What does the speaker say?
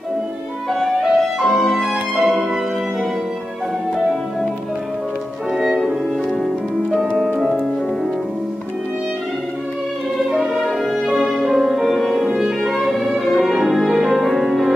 (no speech)